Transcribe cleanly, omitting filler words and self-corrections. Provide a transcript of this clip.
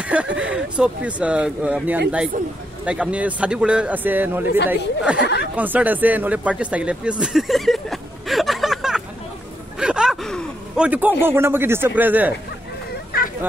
So please, apni khan like apni shadi kuribole ase, nohole bi like concert ase, nohole parties thakile please. Oh, etu kon kon kurna moi ke disturb kuri ase.